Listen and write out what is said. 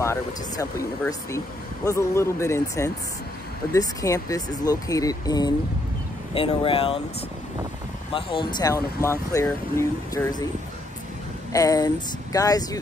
Mater, which is Temple University, was a little bit intense, but this campus is located in and around my hometown of Montclair, New Jersey. And guys,